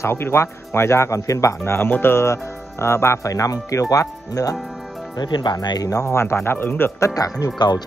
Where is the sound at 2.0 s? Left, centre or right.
Left.